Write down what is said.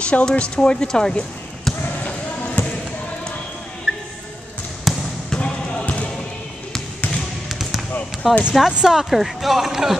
Shoulders toward the target. Oh, it's not soccer. No, I know.